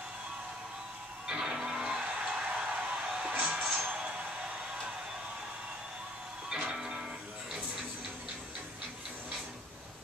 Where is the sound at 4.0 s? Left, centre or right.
Right.